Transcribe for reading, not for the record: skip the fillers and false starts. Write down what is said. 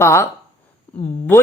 Pas.